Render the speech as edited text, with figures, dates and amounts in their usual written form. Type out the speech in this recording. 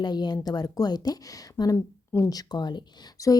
అయ్యేంత వరకు అయితే మనం ఉంచుకోవాలి. సో.